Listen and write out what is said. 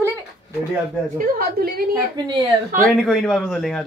Ready, आप भी आ जाओ। तो हाथ धुले भी नहीं है। Happy new year. कोई नहीं, कोई नहीं, बाद में धो लेंगे।